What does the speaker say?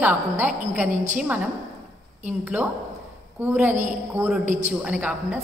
కాకుండా ఇంకా నుంచి మనం ఇంట్లో కూరని కూరొడ్డిచ్చు అని కాకుండా.